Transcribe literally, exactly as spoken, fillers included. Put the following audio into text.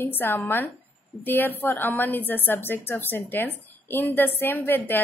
Aman. Therefore, Aman is the subject of sentence. In the same way,